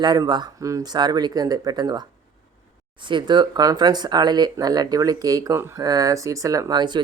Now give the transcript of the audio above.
എല്ലാവരും വാ, സാറ് വിളിക്കുന്നുണ്ട്, പെട്ടെന്ന് വാ. സിദ്ധു കോൺഫറൻസ് ഹാളിൽ നല്ല അടിപൊളി കേക്കും സ്വീറ്റ്സെല്ലാം വാങ്ങിച്ചു.